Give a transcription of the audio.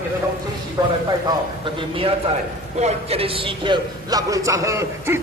乡亲时代来拜托，就伫明仔载关键的时刻，6月10号。